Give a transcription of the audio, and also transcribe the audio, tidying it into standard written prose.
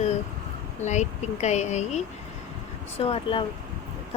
Light pink అయ్యాయి. So అట్లా.